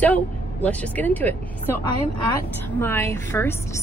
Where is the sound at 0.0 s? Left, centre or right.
Centre.